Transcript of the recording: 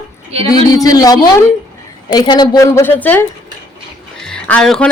দিয়ে দিয়েছে লবণ। এইখানে বোন বসেছে, আর ওখানে।